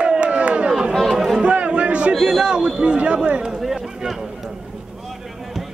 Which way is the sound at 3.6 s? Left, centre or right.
Centre.